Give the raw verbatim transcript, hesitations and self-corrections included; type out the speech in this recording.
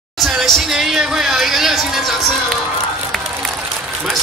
彩的新年音乐会啊，一个热情的掌声，好不好？